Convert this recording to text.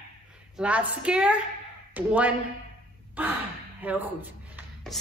Laatste keer. 1. Bam. Heel goed.